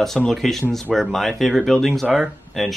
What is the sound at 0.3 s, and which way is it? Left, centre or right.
Speech, centre.